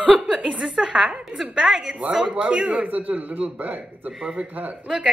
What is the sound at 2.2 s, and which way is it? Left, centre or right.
A man's voice, right.